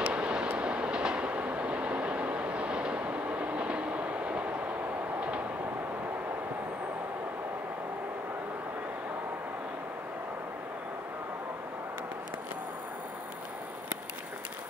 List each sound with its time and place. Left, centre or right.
0.0 s train: right